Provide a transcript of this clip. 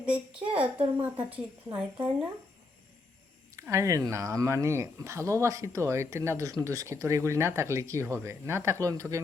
দেখে তোর মাথা ঠিক নাই, তাই না? আরে না, মানে ভালোবাসি তো, এতে না দোষ দোষ কি তোর? এগুলি না থাকলে কি হবে? না থাকলেও আমি তোকে।